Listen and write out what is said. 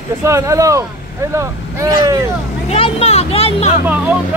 Quezon, hello. Hello. Hey. Grandma, grandma. Grandma, oh.